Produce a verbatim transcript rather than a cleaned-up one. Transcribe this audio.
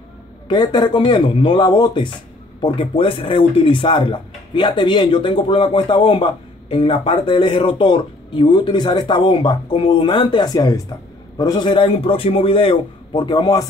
¿Qué te recomiendo? No la botes, porque puedes reutilizarla. Fíjate bien, yo tengo problemas con esta bomba en la parte del eje rotor y voy a utilizar esta bomba como donante hacia esta. Pero eso será en un próximo video, porque vamos a hacer